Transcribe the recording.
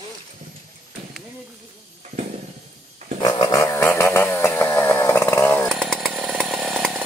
(no speech)